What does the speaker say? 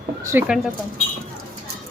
श्रीखंड पण.